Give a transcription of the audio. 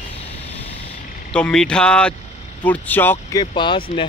तो मीठापुर चौक के पास